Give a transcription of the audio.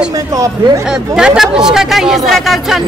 Դատաբժշկական եզրակացության։